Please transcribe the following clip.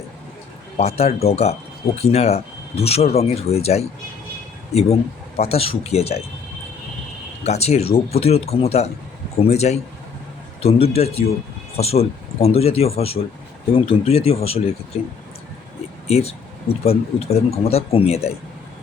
পাতার ডগা ও কিনারা ধূসর রঙের হয়ে যায় এবং পাতা শুকিয়ে যায়। গাছের রোগ প্রতিরোধ ক্ষমতা কমে যায়। তন্দুর জাতীয় ফসল, কন্দজাতীয় ফসল এবং তন্তুজাতীয় ফসলের ক্ষেত্রে এর উৎপাদন ক্ষমতা কমিয়ে দেয়।